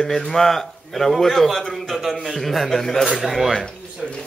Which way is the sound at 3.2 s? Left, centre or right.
Centre.